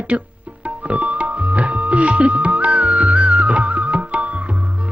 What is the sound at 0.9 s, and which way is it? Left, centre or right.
Tabla, right.